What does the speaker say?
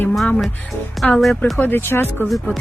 Мами. Але приходить час, коли потрібно.